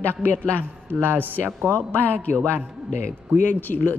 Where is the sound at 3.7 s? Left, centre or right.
Centre.